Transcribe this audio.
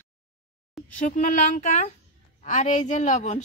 শুকনো লঙ্কা আর এই যে লবণ।